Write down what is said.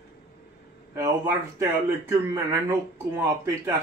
Se on 10:15 nukkumaan pitää.